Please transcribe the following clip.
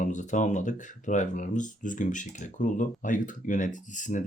Tamamladık. Driverlarımız düzgün bir şekilde kuruldu. Aygıt yöneticisine